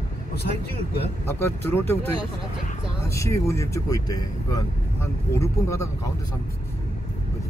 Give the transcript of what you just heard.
사진 찍을 거야? 아까 들어올 때부터 그래, 하나 찍자. 한 12분 지금 찍고 있대. 그러니까 한 5, 6분 가다가 가운데서 한.